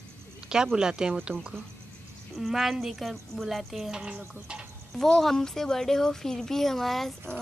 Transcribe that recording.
क्या बुलाते हैं वो तुमको? मान देकर बुलाते हैं हम लोगों को। वो हमसे बड़े हो फिर भी हमारा।